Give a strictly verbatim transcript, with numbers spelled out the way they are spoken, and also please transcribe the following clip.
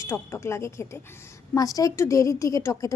টক টক লাগে খেতে। মাছটা একটু দেরির দিকে টক খেতে।